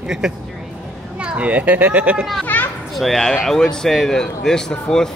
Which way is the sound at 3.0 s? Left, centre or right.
Centre.